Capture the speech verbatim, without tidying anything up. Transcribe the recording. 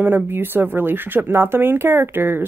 An abusive relationship, not the main characters.